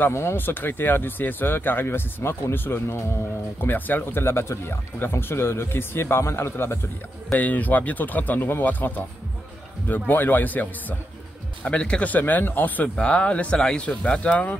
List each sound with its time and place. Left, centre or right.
0.1 s speech: left
7.3 s speech: left